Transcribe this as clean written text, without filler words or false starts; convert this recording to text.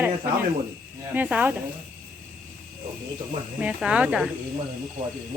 แม่สาวแม่หมด แม่สาวจ้ะ แม่สาวจ้ะ เองมันมันคอยเอง